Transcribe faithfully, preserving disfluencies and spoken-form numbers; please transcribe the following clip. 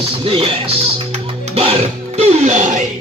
Reyes Bartulay.